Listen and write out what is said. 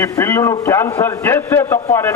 ఈ బిల్లును క్యాన్సల్ చేస్తే తప్ప నేను.